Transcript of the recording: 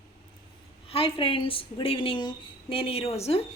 Hi friends, good evening. నేను ఈరోజు